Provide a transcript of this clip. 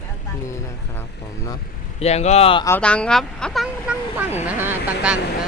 นี่นะครับผมเนาะพี่แดงก็เอาตังค์ครับ เอาตังค์ตังค์ตังค์นะฮะตังค์ตังค์นะ